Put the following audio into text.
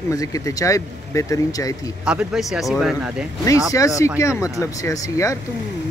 मज़े के थे, चाय बेहतरीन चाय थी। आबिद भाई सियासी बयान ना दें। नहीं सियासी क्या मतलब सियासी यार तुम।